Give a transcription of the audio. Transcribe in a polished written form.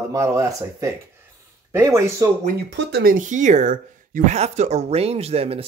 The Model S, I think. But anyway, so when you put them in here, you have to arrange them in a